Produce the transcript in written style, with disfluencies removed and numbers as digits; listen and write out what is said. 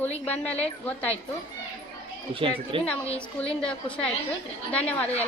ಸ್ಕೂಲಿಗೆ ಬಂದಮೇಲೆ ಗೊತ್ತಾಯಿತು. ಖುಷಿ ಅನ್ಸುತ್ತೆ. ನಮಗೆ ಈ ಸ್ಕೂಲಿಂದ ಖುಷಿ ಆಯಿತು. ಧನ್ಯವಾದ.